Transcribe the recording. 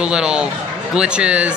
Little glitches.